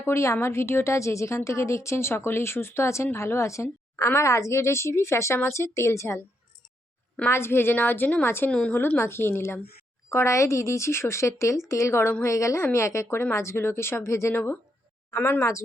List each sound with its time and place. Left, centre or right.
0.0 s a woman's voice: left
7.3 s a woman's voice: left
8.4 s a woman's voice: centre
8.7 s a woman's voice: left
10.1 s a woman's voice: left
14.3 s a woman's voice: left